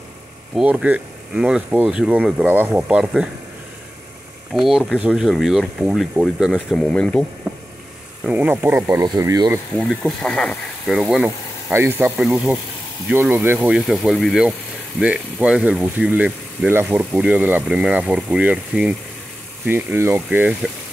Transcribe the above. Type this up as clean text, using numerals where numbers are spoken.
Porque no les puedo decir dónde trabajo aparte, porque soy servidor público ahorita en este momento. Una porra para los servidores públicos. Pero bueno, ahí está, pelusos. Yo los dejo y este fue el video de cuál es el fusible de la Ford Courier, de la primera Ford Courier, sin lo que es.